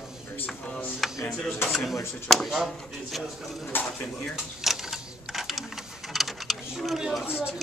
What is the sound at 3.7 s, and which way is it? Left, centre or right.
Speech, left.